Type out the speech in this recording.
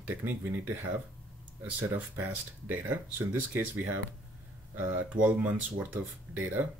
Technique, we need to have a set of past data. So in this case, we have 12 months worth of data.